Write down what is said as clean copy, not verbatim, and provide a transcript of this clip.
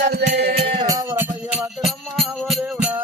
వరపయ్య వడ్డనమ్మా ఓ దేవుడా.